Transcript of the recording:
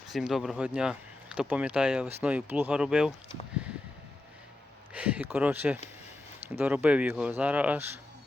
Всім доброго дня. Хто пам'ятає, весною плуга робив. І, коротше, доробив його зараз аж.